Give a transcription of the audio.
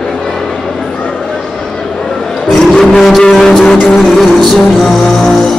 Elime doğdu gül yüzüne.